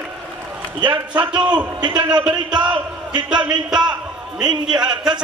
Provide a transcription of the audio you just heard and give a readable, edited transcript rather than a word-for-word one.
Yang satu kita nak beritahu, kita minta media.